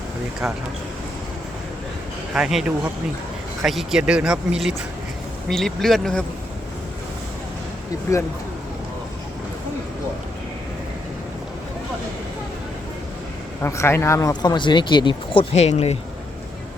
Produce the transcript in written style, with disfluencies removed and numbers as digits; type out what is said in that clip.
บรรยากาศครับ ถ่ายให้ดูครับนี่ ใครขี้เกียจเดินครับ มีลิฟต์ มีลิฟต์เลื่อนด้วยครับ ลิฟต์เลื่อน ร้านขายน้ำนะครับเข้ามาซื้อในเกตนี่โคตรแพงเลย